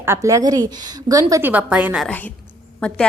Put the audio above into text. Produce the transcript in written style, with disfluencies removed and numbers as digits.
आपल्या घरी गणपती बाप्पा येणार आहेत. मग त्या